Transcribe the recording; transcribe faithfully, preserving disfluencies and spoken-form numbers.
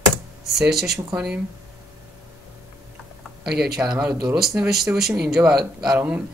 search ش می‌کنیم. اگر کلمه رو درست نوشته باشیم، اینجا برامون.